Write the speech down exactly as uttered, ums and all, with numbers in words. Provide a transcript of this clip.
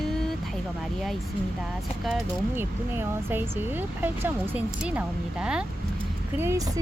타이거 마리아 있습니다. 색깔 너무 예쁘네요. 사이즈 팔 점 오 센티미터 나옵니다. 그레이스.